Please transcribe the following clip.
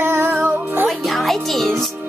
Oh yeah, it is.